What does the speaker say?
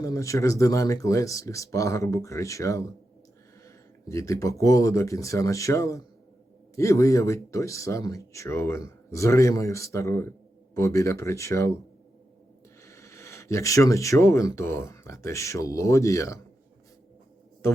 Через динамік Леслі з пагорбу кричала, дійти по колу до кінця начала і виявить той самий човен з римою старою побіля причалу. Якщо не човен, то а те, що лодія, то.